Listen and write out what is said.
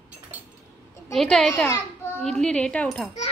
এটা এটা ইডলির এটা ওঠা।